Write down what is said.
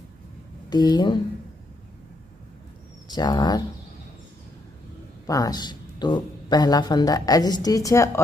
3 4 5। तो पहला फंदा एज स्टिच है।